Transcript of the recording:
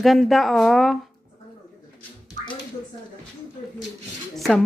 Ganda oh. Sa